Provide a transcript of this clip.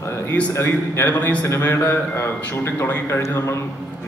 ഞാൻ പറഞ്ഞ ഈ സിനിമയുടെ ഷൂട്ടിംഗ് തുടങ്ങിക്കഴിഞ്ഞ് നമ്മൾ.